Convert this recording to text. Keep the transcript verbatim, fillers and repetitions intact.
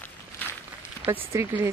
Подстригли.